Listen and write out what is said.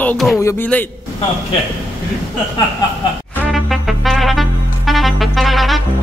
Go, go, you'll be late. Okay.